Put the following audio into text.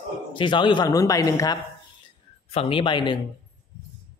42อยู่ฝั่งนู้นใบหนึ่งครับ ฝั่งนี้ใบหนึ่ง